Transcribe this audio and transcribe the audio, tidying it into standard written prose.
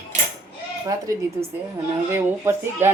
પાથરી દીધું છે અને હવે હું ઉપરથી.